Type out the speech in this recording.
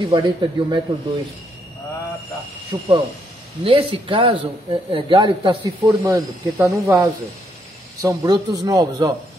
Vareta de 1,2 m. Ah, tá. Chupão. Nesse caso, é galho que está se formando, porque está no vaso. São brotos novos, ó.